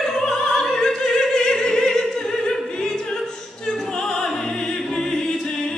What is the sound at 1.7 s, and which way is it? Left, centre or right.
Opera, centre.